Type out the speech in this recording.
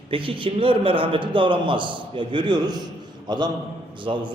Peki kimler merhametli davranmaz? Ya görüyoruz adam.